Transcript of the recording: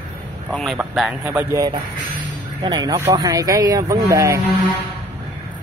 Con này bạc đạn 23D đây. Cái này nó có hai cái vấn đề.